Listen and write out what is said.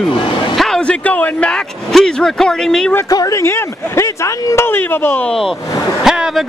How's it going, Mac? He's recording me, recording him. It's unbelievable. Have a